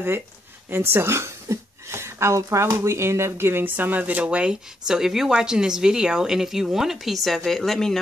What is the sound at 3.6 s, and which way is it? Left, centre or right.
Speech, right.